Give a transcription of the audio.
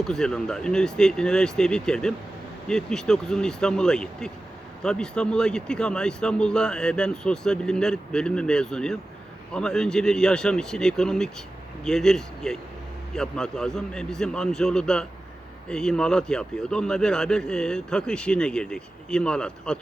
Yılında üniversiteyi bitirdim. 79'unda İstanbul'a gittik. Tabii İstanbul'a gittik ama İstanbul'da ben sosyal bilimler bölümü mezunuyum. Ama önce bir yaşam için ekonomik gelir yapmak lazım. Bizim amcaoğlu da imalat yapıyordu. Onunla beraber takı işine girdik. İmalat.